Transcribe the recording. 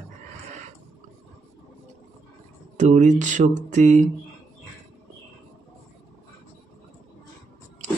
তড়িৎ শক্তি।